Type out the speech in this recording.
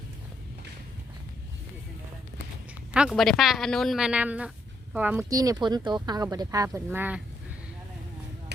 เฮาก็บ่ได้พาอานนท์มานำเนาะเพราะว่าเมื่อกี้นี่พ้นตกเฮาก็บ่ได้พาเพิ่นมา